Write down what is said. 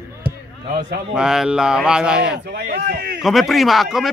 No, Samu. Bella, vai, vai. Enzo, vai Enzo. Come prima, come.